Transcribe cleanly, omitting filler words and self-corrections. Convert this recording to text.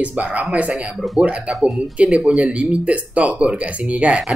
Sebab ramai sangat berebut ataupun mungkin dia punya limited stock kot dekat sini kan.